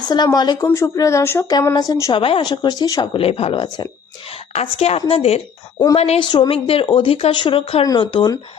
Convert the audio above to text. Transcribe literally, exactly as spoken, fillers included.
আসসালামু আলাইকুম সুপ্রিয় দর্শক, কেমন আছেন সবাই? আশা করছি সকলেই ভালো আছেন। আজকে আপনাদের ওমানের শ্রমিকদের অধিকার সুরক্ষার নতুন।